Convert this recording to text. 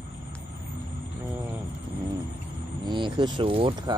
นี่ นี่คือสูตรครับ